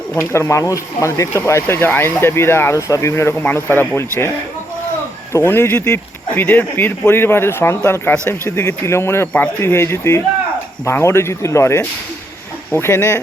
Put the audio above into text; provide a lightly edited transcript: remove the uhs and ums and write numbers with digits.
ওখানকার মানুষ মানে দেখতে পাচ্ছে যে আইনজীবীরা আরও সব বিভিন্ন রকম মানুষ তারা বলছে। তো উনি যদি পীর পরিবারের সন্তান কাসেম সিদ্দিকী তৃণমূলের প্রার্থী হয়ে যদি ভাঙড়ে যদি লড়ে, ওখানে।